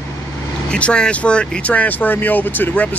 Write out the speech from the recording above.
He transferred me over to the